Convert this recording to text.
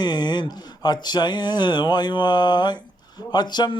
Hatice'yi vay vay. Hatice'm.